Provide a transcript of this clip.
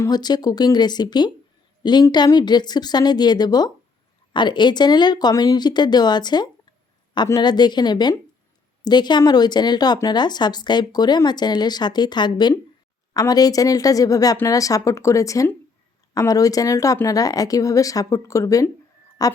হচ্ছে cooking recipe. লিঙ্কটা আমি ডেসক্রিপশানে দিয়ে দেব, আর এই চ্যানেলের কমিউনিটিতে দেওয়া আছে, আপনারা দেখে নেবেন। দেখে আমার ওই চ্যানেলটা আপনারা সাবস্ক্রাইব করে আমার চ্যানেলের সাথেই থাকবেন। আমার এই চ্যানেলটা যেভাবে আপনারা সাপোর্ট করেছেন, আমার ওই চ্যানেলটা আপনারা একইভাবে সাপোর্ট করবেন।